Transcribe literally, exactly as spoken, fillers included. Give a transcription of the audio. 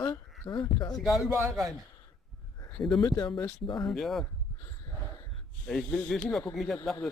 Ja, Ist egal, überall rein. In der Mitte am besten da. Ja. Ich will, will nicht mal gucken, nicht nach.